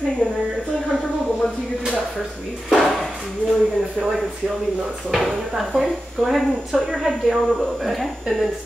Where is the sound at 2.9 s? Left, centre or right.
Centre.